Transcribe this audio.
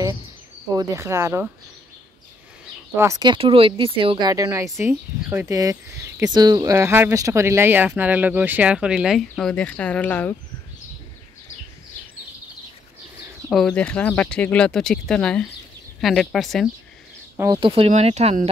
ও দেখরা আরো। তো আজকে একটু রইদ দিছে, ও গার্ডেনো আইছি, হইতে কিছু হারভেস্ট করিলাই আর আপনারার লগেও শেয়ার করিলাই। ও দেখরা আরো লাউ, ও দেখরা, বাট এগুলা তো টিকতো নায় 100%, অত পরিমাণে ঠান্ডা।